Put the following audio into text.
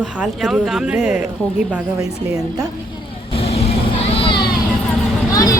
ಹಾಲು ಕರಿಯೋರಿದ್ರೆ ಹೋಗಿ ಭಾಗವಹಿಸಲಿ ಅಂತ.